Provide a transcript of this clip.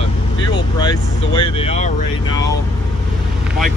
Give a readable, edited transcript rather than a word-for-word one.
Fuel prices the way they are right now, my